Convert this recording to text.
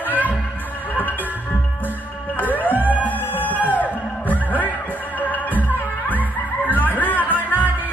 เฮ้ย ลอยหน้าลอยหน้า